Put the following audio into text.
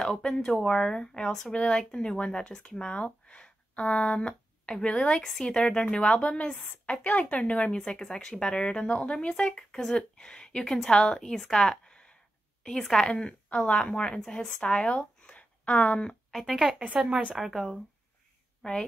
Open Door. I also really like the new one that just came out. I really like Seether. Their new album is, I feel like their newer music is actually better than the older music because you can tell he's gotten a lot more into his style. I think I said Mars Argo, right?